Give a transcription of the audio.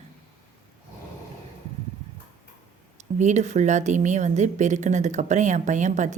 வீடு ஃபுல்லாத்தையுமே வந்து பெருக்குனதுக்கப்புறம் என் பையன்.